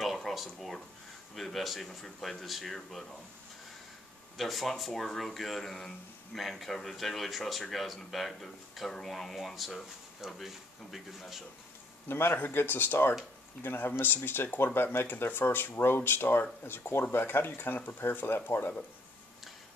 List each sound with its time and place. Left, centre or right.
0.0 s a sound: centre
1.3 s speech: centre
4.4 s speech: centre
12.1 s speech: left